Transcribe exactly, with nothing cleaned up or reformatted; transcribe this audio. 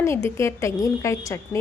ಇದಕ್ಕೆ ತೆಂಗಿನಕಾಯಿ ಚಟ್ನಿ.